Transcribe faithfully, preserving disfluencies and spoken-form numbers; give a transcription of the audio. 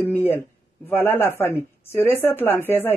Miel. Voilà la famille. Ce recette-là, en faisant.